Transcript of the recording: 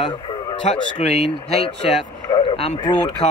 Touchscreen, HF and broadcast.